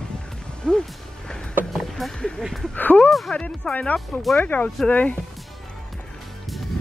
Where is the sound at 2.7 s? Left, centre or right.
Left.